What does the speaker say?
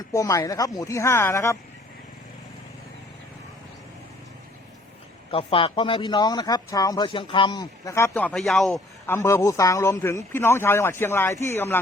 ปัวใหม่นะครับ หมู่ที่ 5 นะครับ ก็ฝากพ่อแม่พี่น้องนะครับ ชาวอำเภอเชียงคำนะครับจังหวัดพะเยาอำเภอภูซางรวมถึงพี่น้องชาวจังหวัดเชียงรายที่กำลัง